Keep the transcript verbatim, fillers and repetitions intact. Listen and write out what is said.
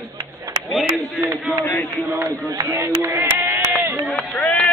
What do you say, crowd? Make some noise for Trey Worth.